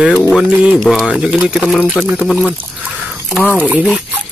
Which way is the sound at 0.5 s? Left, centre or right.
Right.